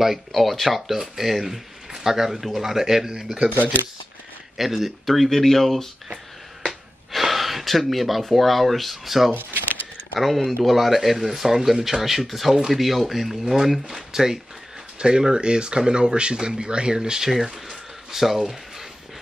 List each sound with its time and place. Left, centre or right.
0.3 s speech: centre
4.6 s speech: centre
6.6 s gasp: centre
9.3 s speech: right
10.1 s speech: centre
15.0 s speech: right
17.3 s a sound: centre